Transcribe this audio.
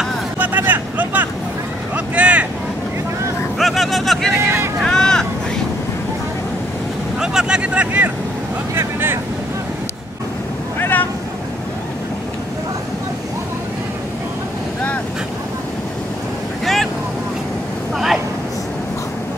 Lompatannya, lompat. Oke. Go, go, go, go, kiri, kiri. Ya. Lompat lagi terakhir. Oke, finish. Ayo dong. Again.